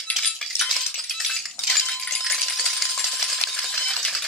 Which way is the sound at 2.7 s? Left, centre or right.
Centre.